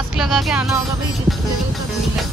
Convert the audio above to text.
Mask लगा के आना होगा भाई, जिस लेवल का धूल है।